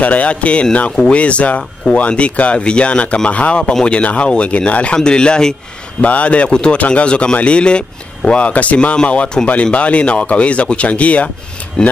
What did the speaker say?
Yake na kuweza kuwaandika vijana kama hawa pamoja na hao wengine. Alhamdulillah, baada ya kutoa tangazo kama lile, wakasimama watu mbalimbali na wakaweza kuchangia. Na